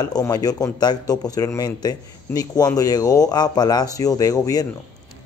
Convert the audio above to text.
O mayor contacto posteriormente, ni cuando llegó a Palacio de Gobierno.